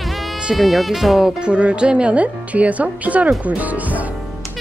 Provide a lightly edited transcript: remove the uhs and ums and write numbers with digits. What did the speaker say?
지금 여기서 불을 쬐면은 뒤에서 피자를 구울 수 있어요.